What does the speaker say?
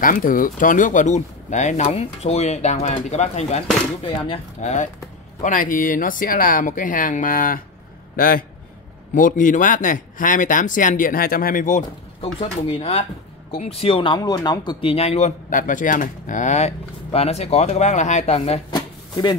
Cắm thử cho nước vào đun. Đấy, nóng sôi đàng hoàng thì các bác thanh toán tiền giúp cho em nhé. Đấy. Con này thì nó sẽ là một cái hàng mà đây, 1000W này, 28 cm điện 220V, công suất 1000W, cũng siêu nóng luôn, nóng cực kỳ nhanh luôn. Đặt vào cho em này. Đấy. Và nó sẽ có cho các bác là hai tầng đây. Cái bên.